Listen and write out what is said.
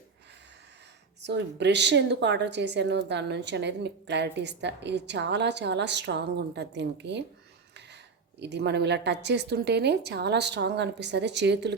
So brush ఎందుకు order చేశాను దాని నుంచి అనేది మీకు క్లారిటీ ఇస్తా. ఇది చాలా చాలా స్ట్రాంగ్ ఉంటుంది దీనికి. ఇది మనం ఇలా టచ్ చేస్తుంటేనే చాలా స్ట్రాంగ్ అనిపిస్తుంది చేతులు.